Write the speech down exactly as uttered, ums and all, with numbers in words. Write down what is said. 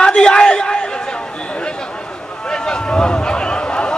दिया है।